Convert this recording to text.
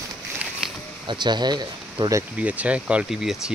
अच्छा है, प्रोडक्ट भी अच्छा है, क्वालिटी भी अच्छी।